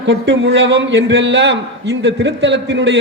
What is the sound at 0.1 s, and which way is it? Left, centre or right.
A man's voice, right.